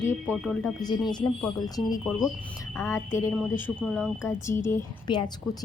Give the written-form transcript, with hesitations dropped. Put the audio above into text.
দিয়ে পটলটা ভেজে নিয়েছিলাম, পটল চিংড়ি করব। আর তেলের মধ্যে শুকনো লঙ্কা, জিরে, পেঁয়াজ কুচি।